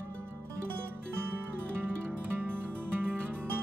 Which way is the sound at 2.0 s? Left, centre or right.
Right.